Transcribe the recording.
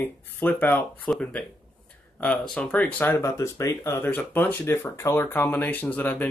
Flipout flipping bait. So I'm pretty excited about this bait. There's a bunch of different color combinations that I've been